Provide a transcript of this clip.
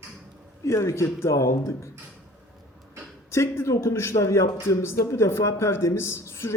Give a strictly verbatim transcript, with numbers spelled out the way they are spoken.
Bir hareket daha aldık. Tekli dokunuşlar yaptığımızda bu defa perdemiz sürekli.